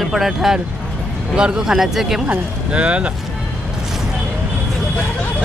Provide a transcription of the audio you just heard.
पराठाहरू घरको खाना चाहिँ के पनि खाना। ए ल।